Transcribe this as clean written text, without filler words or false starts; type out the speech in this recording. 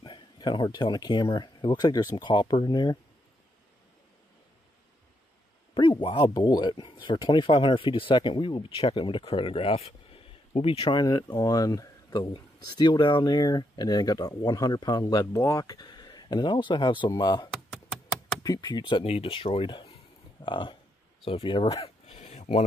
Kind of hard to tell on the camera. It looks like there's some copper in there. Pretty wild bullet. For 2,500 feet a second, we will be checking it with the chronograph. We'll be trying it on the steel down there, and then I got the 100-pound lead block. And then I also have some pewts that need destroyed. So if you ever want